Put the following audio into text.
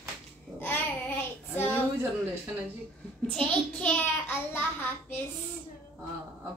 All right, so new generation है जी। Take care. Allah Hafiz. हाँ।